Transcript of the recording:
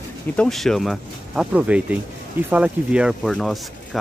Então chama, aproveitem e fala que vier por nós.